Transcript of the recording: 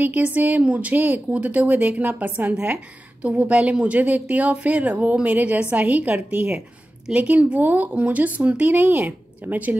तरीके से मुझे कूदते हुए देखना पसंद है, तो वो पहले मुझे देखती है और फिर वो मेरे जैसा ही करती है, लेकिन वो मुझे सुनती नहीं है। जब मैं चिल्ला।